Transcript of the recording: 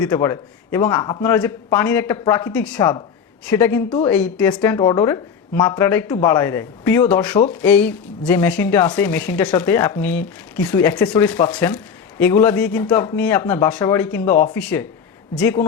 দিতে পারে এবং আপনারা যে পানির একটা প্রাকৃতিক স্বাদ, সেটা কিন্তু এই টেস্ট অ্যান্ড অডরের মাত্রাটা একটু বাড়ায় দেয়। প্রিয় দর্শক, এই যে মেশিনটা আছে, এই মেশিনটার সাথে আপনি কিছু অ্যাক্সেসরিজ পাচ্ছেন। এগুলা দিয়ে কিন্তু আপনি আপনার বাসাবাড়ি কিংবা অফিসে যে কোনো